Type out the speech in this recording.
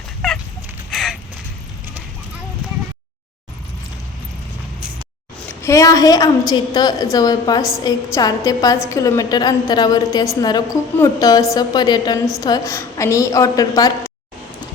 हे आहे आमच्या इथं जवळपास एक 4 ते 5 किलोमीटर अंतरावरती असणारं खूप मोठं असं पर्यटन स्थळ आणि वॉटर पार्क.